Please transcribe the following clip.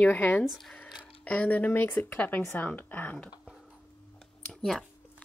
Your hands, and then it makes a clapping sound, and yeah.